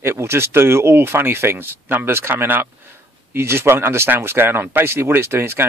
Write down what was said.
It will just do all funny things, numbers coming up. You just won't understand what's going on. Basically what it's doing, it's going